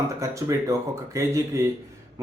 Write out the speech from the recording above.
అంత ఖర్చు పెట్టి ఒక్కొక్క కేజీకి.